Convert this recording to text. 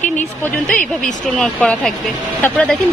নিচ পর্যন্ত এইভাবে স্টোন ওয়ার্ক করা থাকবে। তারপরে দেখেন।